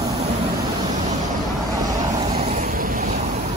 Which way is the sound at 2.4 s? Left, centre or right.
Right.